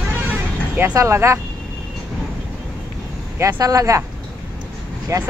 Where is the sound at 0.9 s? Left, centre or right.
Right.